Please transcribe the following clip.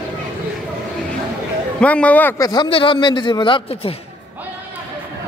Mangma wakpe thamde thammen di malap te.